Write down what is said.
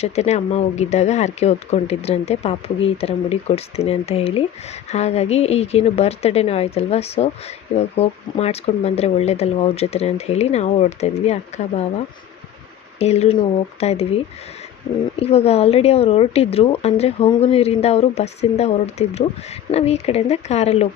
ಜೊತೆನೇ ಅಮ್ಮ ಹೋಗಿದ್ದಾಗ ಹರಕೆ ಹೊತ್ಕೊಂಡಿದ್ರಂತೆ, ಪಾಪುಗೆ ಈ ಥರ ಮುಡಿ ಕೊಡಿಸ್ತೀನಿ ಅಂತ ಹೇಳಿ. ಹಾಗಾಗಿ ಈಗೇನು ಬರ್ತ್ಡೇನೂ ಆಯ್ತಲ್ವ, ಸೊ ಇವಾಗ ಹೋಗಿ ಮಾಡಿಸ್ಕೊಂಡು ಬಂದರೆ ಒಳ್ಳೇದಲ್ವ ಅವ್ರ ಜೊತೆನೇ ಅಂತ ಹೇಳಿ ನಾವು ಹೊರಡ್ತಾಯಿದ್ವಿ. ಅಕ್ಕ ಭಾವ ಎಲ್ಲರೂ ಹೋಗ್ತಾಯಿದ್ವಿ. ಇವಾಗ ಆಲ್ರೆಡಿ ಅವ್ರು ಹೊರಟಿದ್ರು, ಅಂದರೆ ಹೊಂಗನೂರಿಂದ ಅವರು ಬಸ್ಸಿಂದ ಹೊರಡ್ತಿದ್ರು, ನಾವು ಈ ಕಡೆಯಿಂದ ಕಾರಲ್ಲಿ.